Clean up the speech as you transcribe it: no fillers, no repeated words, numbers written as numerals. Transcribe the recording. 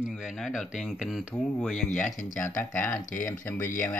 Nhưng lời nói đầu tiên, kênh Thú Vui Dân Dã xin chào tất cả anh chị em xem video.